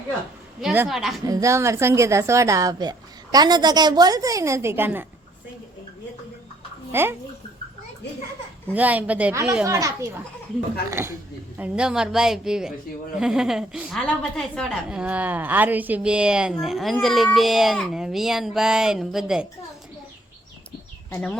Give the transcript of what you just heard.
જો અમારે સંગીતા સોડા આપે. કાના તો કઈ બોલતોય નથી કાના. હે, જો અહીં બધા પીવે. અને જો મારા બાઈ પીવે. હાલો બધા સોડા. હા, આરુષી બેન ને અંજલિ બેન ને વિયાનભાઈ ને બધાય. અને.